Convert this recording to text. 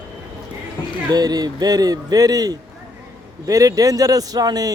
Very very very very dangerous running.